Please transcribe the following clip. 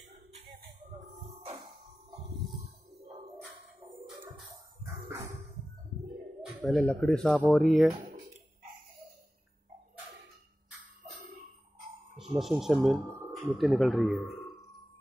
पहले लकड़ी साफ हो रही है, इस मशीन से मिट्टी निकल रही है।